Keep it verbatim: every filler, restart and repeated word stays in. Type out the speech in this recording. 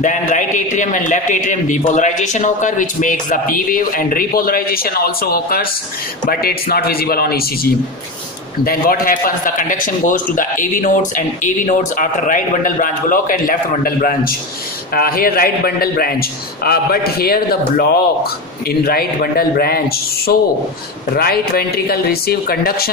Then right atrium and left atrium depolarization occur, which makes the P wave, and repolarization also occurs, but it's not visible on E C G. Then what happens? The conduction goes to the A V nodes, and A V nodes after right bundle branch block and left bundle branch. Uh, here right bundle branch, uh, but here the block in right bundle branch. So right ventricle receive conduction.